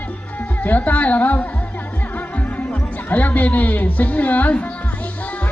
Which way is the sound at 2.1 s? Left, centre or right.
Left.